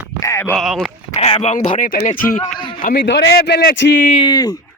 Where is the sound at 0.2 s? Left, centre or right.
Left.